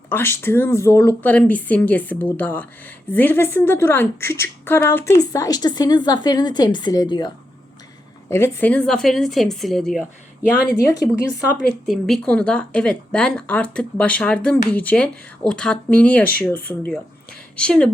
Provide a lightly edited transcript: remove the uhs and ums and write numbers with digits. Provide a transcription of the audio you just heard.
Aştığın zorlukların bir simgesi bu dağ. Zirvesinde duran küçük karaltıysa işte senin zaferini temsil ediyor. Evet, senin zaferini temsil ediyor. Yani diyor ki bugün sabrettiğim bir konuda evet ben artık başardım diyeceğin o tatmini yaşıyorsun diyor. Şimdi.